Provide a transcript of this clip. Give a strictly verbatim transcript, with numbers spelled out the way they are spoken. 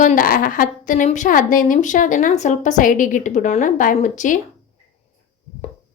ಒಂದು ಹತ್ತು ನಿಮಿಷ ಹದಿನೈದು ನಿಮಿಷ ಅದನ್ನು ಸ್ವಲ್ಪ ಸೈಡಿಗೆ ಇಟ್ಬಿಡೋಣ ಬಾಯಿ ಮುಚ್ಚಿ.